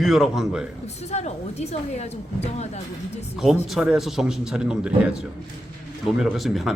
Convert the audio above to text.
유효라고 한 거예요. 그럼 수사를 어디서 해야 좀 공정하다고 믿을 수 있을까요? 검찰에서 정신 차린 놈들이 해야죠. 놈이라고 해서 미안합니다.